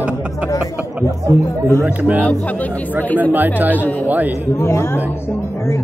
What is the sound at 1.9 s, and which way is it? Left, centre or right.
Speech, right.